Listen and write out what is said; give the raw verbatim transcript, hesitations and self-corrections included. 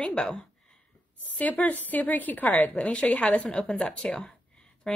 Rainbow. Super, super cute card. Let me show you how this one opens up too.